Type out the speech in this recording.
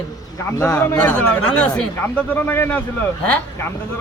গামদা জোড়া না গেছিল। ভালো আছেন? গামদা জোড়া না গাই না ছিল। হ্যাঁ। গামদা জোড়া।